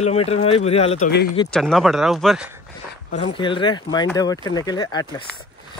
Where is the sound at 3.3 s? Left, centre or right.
Centre.